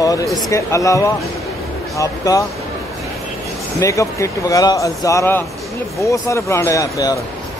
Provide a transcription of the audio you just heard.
और इसके अलावा आपका मेकअप किट वगैरह, ज़ारा, मतलब बहुत सारे ब्रांड है यहाँ पे यार।